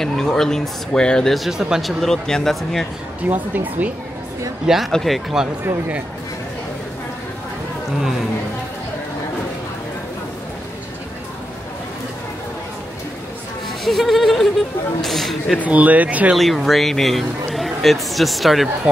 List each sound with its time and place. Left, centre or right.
0.0 s speech: centre
1.3 s a man's voice: centre
3.3 s speech: right
4.6 s a man's voice: centre
13.8 s a sound: centre
15.0 s a man's voice: centre
15.6 s speech: right
16.3 s a man's voice: centre